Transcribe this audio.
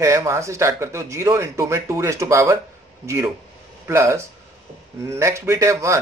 है वहां से स्टार्ट करते हो, 0 इंटू में 2 raise to power 0 plus next bit है 1।